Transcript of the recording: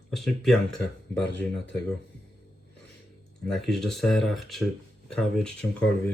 Właśnie piankę bardziej na tego. Na jakichś deserach, czy kawie, czy czymkolwiek.